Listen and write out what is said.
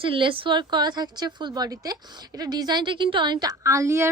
Less work করা থাকছে ফুল বডিতে। এটা ডিজাইনটা কিন্তু অনেকটা আলিয়ার।